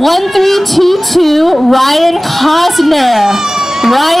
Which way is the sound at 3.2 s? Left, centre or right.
Centre.